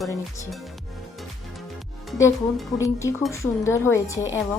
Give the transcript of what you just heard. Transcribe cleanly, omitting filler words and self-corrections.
করে নিচ্ছি। দেখুন, পুডিংটি খুব সুন্দর হয়েছে এবং